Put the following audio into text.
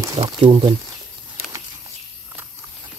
ดอกจูมเพิ่น